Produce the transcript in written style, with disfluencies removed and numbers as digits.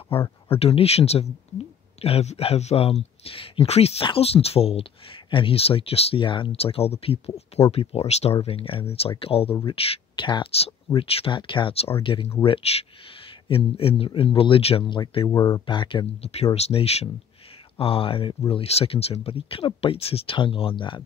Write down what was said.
Our donations have increased thousandsfold. And he's like, just, yeah, and it's like all the people, poor people are starving, and it's like all the rich cats, rich fat cats are getting rich in religion like they were back in the Purest Nation. And it really sickens him, but he kind of bites his tongue on that.